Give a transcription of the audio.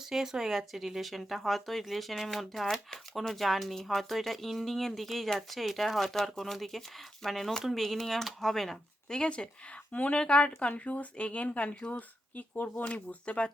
শেষ হয়ে গেছে রিলেশনটা, হয়তো এই রিলেশনের মধ্যে আর কোনো জার্নি, হয়তো এটা এন্ডিংয়ের দিকেই যাচ্ছে, এটা হয়তো আর কোনো দিকে মানে নতুন বিগিনিং আর হবে না, ঠিক আছে? মুনের card confuse, again confuse, কী করবো উনি বুঝতে পারছেন।